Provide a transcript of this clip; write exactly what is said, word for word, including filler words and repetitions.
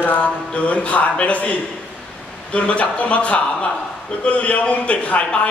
ราเดินผ่านไปนะสิ เดินมาจากต้นมะขามอ่ะ แล้วก็เลี้ยวมุมตึกหายไป